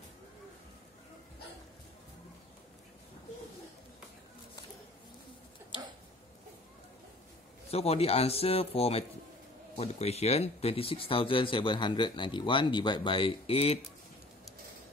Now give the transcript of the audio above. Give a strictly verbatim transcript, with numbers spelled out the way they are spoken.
So for the answer for for the question, twenty-six thousand seven hundred ninety-one divided by eight.